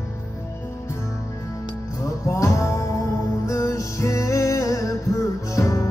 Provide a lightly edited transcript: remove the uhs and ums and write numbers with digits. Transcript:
Up on the shepherd's.